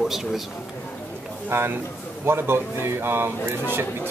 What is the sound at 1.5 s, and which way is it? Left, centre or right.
Speech, right.